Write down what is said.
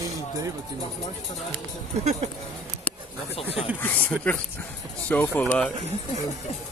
Idee wat die moet. Dat zal het zijn. Zoveel lui.